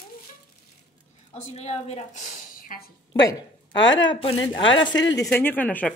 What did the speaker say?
O si no, ya hubiera así. Bueno, ahora hacer el diseño con los.